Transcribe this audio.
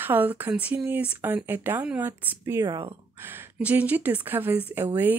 Health continues on a downward spiral. Njinji discovers a way